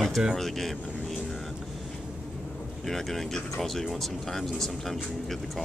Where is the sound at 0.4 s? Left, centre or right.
Centre.